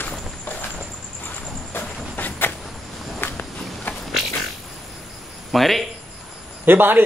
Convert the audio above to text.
Bang Eri. Ya Bang Adi.